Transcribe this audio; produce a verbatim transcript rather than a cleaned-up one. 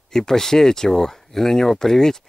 И посеять его, и на него привить.